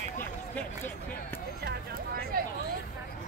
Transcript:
Good job, John Mark.